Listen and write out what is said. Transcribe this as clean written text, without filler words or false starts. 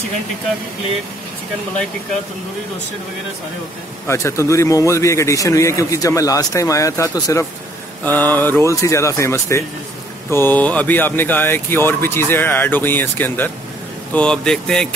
Chicken tikka की plate, chicken मलाई tikka, tandoori roasted वगैरह सारे होते हैं। अच्छा, तंदूरी मोमोज भी एक एडिशन हुई है, क्योंकि जब मैं लास्ट टाइम आया था तो सिर्फ रोल्स ही ज़्यादा फेमस थे, तो अभी आपने कहा है कि और भी चीज़ें ऐड हो गई हैं इसके अंदर, तो अब देखते हैं।